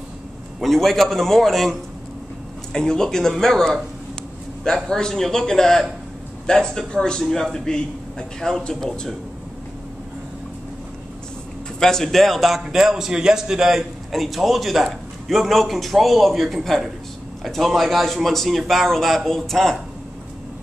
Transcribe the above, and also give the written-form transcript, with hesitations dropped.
When you wake up in the morning and you look in the mirror, that person you're looking at, that's the person you have to be accountable to. Professor Dale, Dr. Dale was here yesterday, and he told you that. You have no control over your competitors. I tell my guys from Monsignor Farrell that all the time.